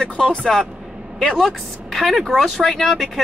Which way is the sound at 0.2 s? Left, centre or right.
Centre.